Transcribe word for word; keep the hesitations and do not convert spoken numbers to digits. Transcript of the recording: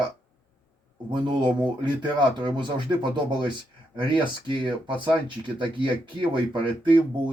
В минулому літератор, йому завжди подобались різкі пацанчики, такі як Ківа, і перед тим були.